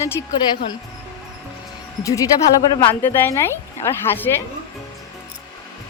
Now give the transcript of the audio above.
ঠিক করে এখন ঝুটিটা ভালো করে বানতে দেয় নাই, আবার হাসে।